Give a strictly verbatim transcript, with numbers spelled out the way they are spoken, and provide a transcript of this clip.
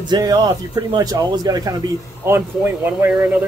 Day off. You pretty much always gotta kind of be on point one way or another.